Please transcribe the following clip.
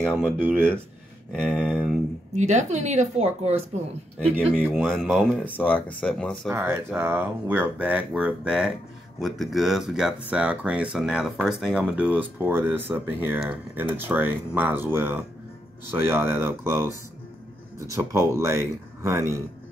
I'm gonna do this, and you definitely need a fork or a spoon. And give me one moment so I can set myself up. All right, y'all, we're back. We're back with the goods. We got the sour cream. So now the first thing I'm gonna do is pour this up in here in the tray. Might as well show y'all that up close. The chipotle honey.